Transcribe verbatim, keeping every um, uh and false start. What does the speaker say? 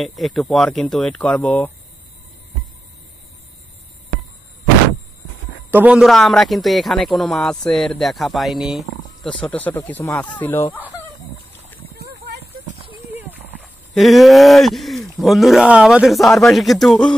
একটু পর কিন্তু ওয়েট করব। তো বন্ধুরা, আমরা কিন্তু এখানে কোনো মাছের দেখা পাইনি। তো ছোট ছোট কিছু মাছ ছিল। এই বন্ধুরা, আমাদের চারপাশে কিন্তু।